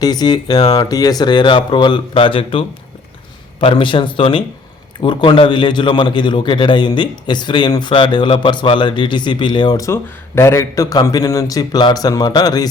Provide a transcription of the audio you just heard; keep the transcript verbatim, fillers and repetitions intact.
T C T S RERA approval project పర్మిషన్స్తోని Urkonda విలేజ్లో మనకి ఇది లొకేటెడ్ అయ్యింది. ఎస్ఫ్రీ ఇన్ఫ్రా డెవలపర్స్ వాళ్ళ DTCP layouts, direct company నుంచి ప్లాట్స్ అనమాట. రీ.